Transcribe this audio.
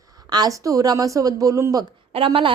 आज तू रमासोबत बोलून बघ, रमाला.